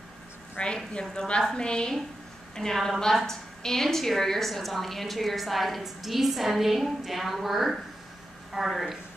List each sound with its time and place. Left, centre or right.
0.6 s a woman's voice: left; by 8.9 s centre